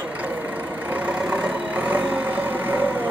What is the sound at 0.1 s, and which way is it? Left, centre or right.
Vehicle, centre.